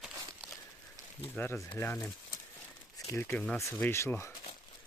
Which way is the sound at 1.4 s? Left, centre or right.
Left.